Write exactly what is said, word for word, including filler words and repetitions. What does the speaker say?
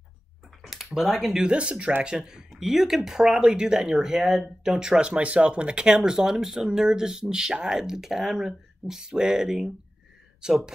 But I can do this subtraction. You can probably do that in your head. Don't trust myself when the camera's on. I'm so nervous and shy of the camera. I'm sweating. So